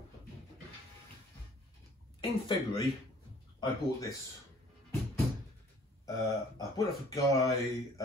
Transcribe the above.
In February, I bought this. I bought it for a guy.